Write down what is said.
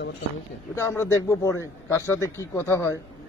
এটা আমরা দেখবো পরে কার সাথে কি কথা হয়।